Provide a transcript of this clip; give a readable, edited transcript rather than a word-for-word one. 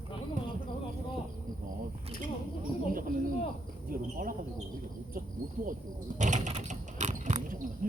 그러니까 혼자 가면은 네가 너무 빨라가지고 우리가 못 도와줘. 혼자 가면.